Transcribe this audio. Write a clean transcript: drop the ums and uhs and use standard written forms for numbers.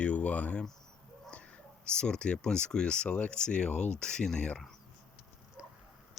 Уваги сорт японської селекції Goldfinger.